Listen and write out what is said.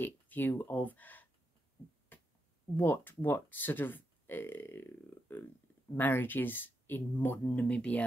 View of what sort of marriages in modern Namibia.